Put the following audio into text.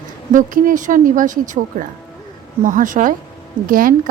দক্ষিণেশ্বর নিবাসী ছোকরা মহাশয় জ্ঞান।